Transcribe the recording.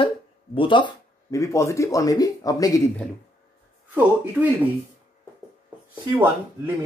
Both of maybe positive or maybe of negative value. So it will be C1 limit.